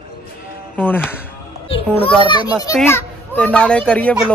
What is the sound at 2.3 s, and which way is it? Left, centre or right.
A child's voice, centre.